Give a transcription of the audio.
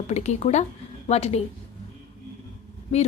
కూడా వాటిని మీరు.